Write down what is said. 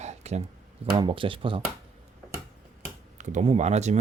그냥 이것만 먹자 싶어서. 너무 많아지면.